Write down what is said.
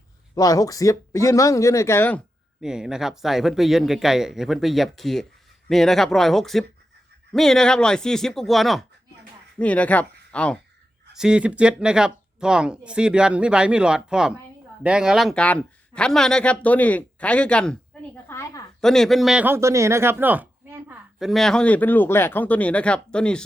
160ไปยืนมั้งยืนไกลๆมั้งนี่นะครับใส่เพิ่นไปยืนไกลๆให้เพิ่นไปเหยียบขี่นี่นะครับ160มีนะครับ140กว่าๆเนาะ แม่นค่ะ นี่นะครับ เอา47นะครับท้อง4 เดือนมีใบมีหลอดพร้อม ไม่หรอ แดงอลังการถัดมานะครับ ตัวนี้ขายคือกัน ตัวนี้ก็ขายค่ะ ตัวนี้เป็นแม่ของตัวนี้นะครับเนาะ แม่นค่ะ เป็นแม่ของนี่เป็นลูกแรกของตัวนี้นะครับ ตัวนี้